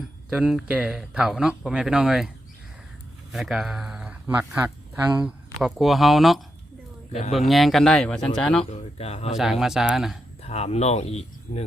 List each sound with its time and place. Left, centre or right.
0.3 s speech: centre
3.3 s speech: centre
7.1 s speech: left
7.3 s speech: centre
8.7 s speech: left
9.4 s speech: centre
10.4 s speech: left